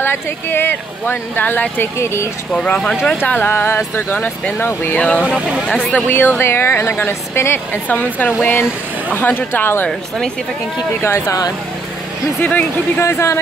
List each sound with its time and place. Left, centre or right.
0.0 s speech: left
2.5 s speech: centre
3.3 s speech: left
5.7 s speech: centre
6.0 s speech: left
9.8 s speech: centre
11.0 s speech: left
11.2 s speech: left
12.4 s speech: centre
13.0 s speech: left